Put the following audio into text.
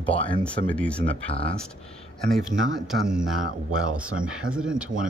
Bought in some of these in the past, and they've not done that well, so I'm hesitant to want